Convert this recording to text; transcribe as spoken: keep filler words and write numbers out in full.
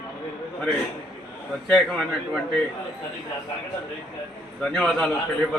మరి ప్రత్యేకమైనటువంటి ధన్యవాదాలు తెలియపరుస్తున్నాను.